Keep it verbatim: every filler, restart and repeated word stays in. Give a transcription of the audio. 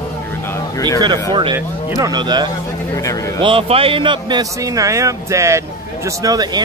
He would not. He, would He could afford it. You don't know that. He would never do that. Well, if I end up missing, I am dead. Just know that.